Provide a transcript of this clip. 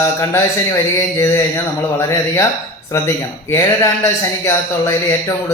കണ്ടകശനി വരികയും ചെയ്തു കഴിഞ്ഞാൽ നമ്മൾ വളരെയധികം ശ്രദ്ധിക്കണം. 7 2 ശനിക്കകത്തുള്ളതിൽ ഏറ്റവും കൂടുതൽ.